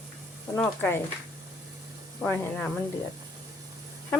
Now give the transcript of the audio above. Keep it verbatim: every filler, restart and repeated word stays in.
คนอไก่ ปล่อยให้น้ำมันเดือด ให้